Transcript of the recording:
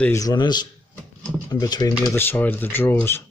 These runners and between the other side of the drawers.